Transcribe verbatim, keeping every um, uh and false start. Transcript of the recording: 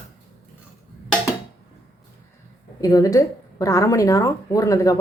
இது வந்துட்டு ஒரு அரை மணி நேரம் ஊறினதுக்கப்புறம்.